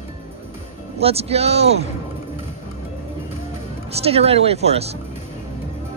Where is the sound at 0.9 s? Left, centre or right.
Centre.